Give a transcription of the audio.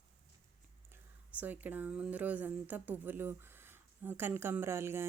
So ఇక్కడ ముందు రోజంతా పువ్వులు, కనకాంబరాలు కానీ.